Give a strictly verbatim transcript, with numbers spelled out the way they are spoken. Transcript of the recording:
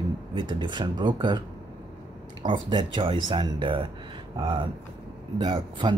with a different broker of their choice, and uh, uh, the fund.